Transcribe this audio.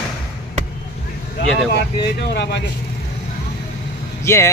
ये देखो, ये है।